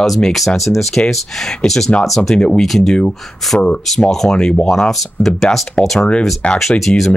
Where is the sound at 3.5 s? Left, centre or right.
Centre.